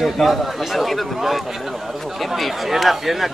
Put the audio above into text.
Es la pierna.